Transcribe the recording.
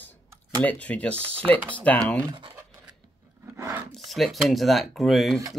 Literally just slips down, slips into that groove.